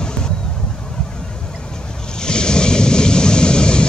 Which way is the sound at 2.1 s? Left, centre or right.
Left.